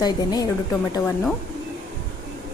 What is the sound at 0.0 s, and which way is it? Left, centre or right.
Speech, centre.